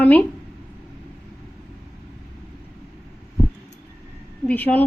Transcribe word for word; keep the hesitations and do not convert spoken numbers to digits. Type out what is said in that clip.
আমি। ভীষণ।